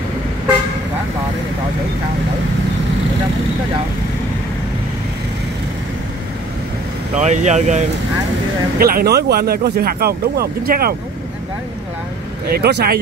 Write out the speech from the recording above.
Phải tòa đi, tòa xử sao thì xử. Người ta muốn tới giờ. Rồi giờ cái lời nói của anh có sự thật không? Đúng không? Chính xác không? Đúng, em để là có sai.